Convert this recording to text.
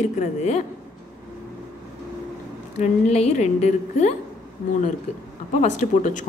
இருக்கிறது ரெண்டுலேயும் 2 இருக்குது, 3 இருக்குது. அப்போ ஃபஸ்ட்டு போட்டு வச்சுக்கோங்க.